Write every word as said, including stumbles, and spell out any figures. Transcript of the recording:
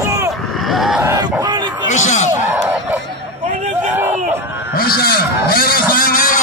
होशियार होशियार।